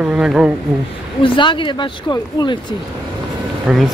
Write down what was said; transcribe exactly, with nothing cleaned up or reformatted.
Nego u... U Zagrebačkoj ulici. Pa nisam.